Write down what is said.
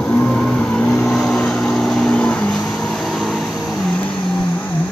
(no speech)